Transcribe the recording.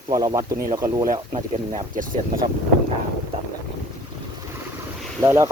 ว่าเราวัดตัวนี้เราก็รู้แล้ว น่าจะเป็นแหนบ7 เซนนะครับวิ่ง5-6 ตันแล้ว